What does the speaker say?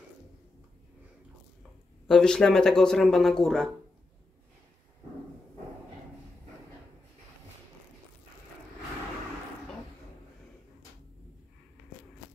No wyślemy tego zręba na górę.